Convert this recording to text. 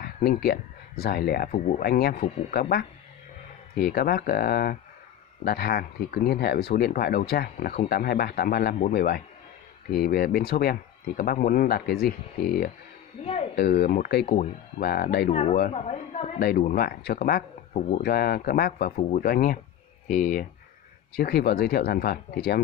linh kiện giải lẻ phục vụ anh em, phục vụ các bác. Thì các bác đặt hàng thì cứ liên hệ với số điện thoại đầu trang là 0823 835 477. Thì về bên shop em thì các bác muốn đặt cái gì thì từ một cây củi và đầy đủ loại cho các bác, phục vụ cho các bác và phục vụ cho anh em. Thì trước khi vào giới thiệu sản phẩm thì cho em.